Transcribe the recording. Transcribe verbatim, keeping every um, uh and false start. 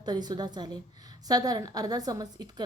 तरीसुद्धा चालेल. साधारण अर्धा चमच इतकं.